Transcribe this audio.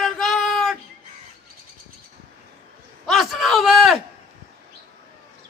Guard! Arsenal!